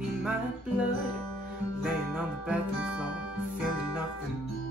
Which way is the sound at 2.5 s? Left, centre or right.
Centre.